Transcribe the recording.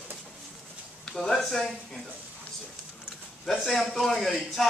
So let's say, hands up. Let's say I'm throwing a top.